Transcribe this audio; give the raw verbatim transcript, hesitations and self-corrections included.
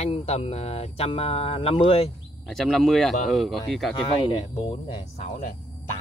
Anh tầm một trăm năm mươi. một trăm năm mươi à? Vâng, ừ, có khi cả cái vòng này, bốn này, sáu này.